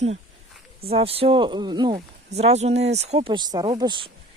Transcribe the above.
За все, ну, зразу не схопишся, робиш.